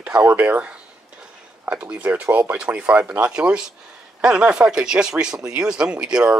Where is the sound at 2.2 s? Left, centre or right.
Right.